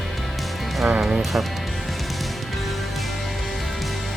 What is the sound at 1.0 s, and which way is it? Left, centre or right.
Music, centre.